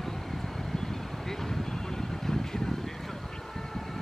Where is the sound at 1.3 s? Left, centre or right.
Centre.